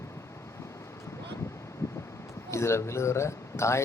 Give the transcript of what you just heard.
இதில் விழுகிற தாய.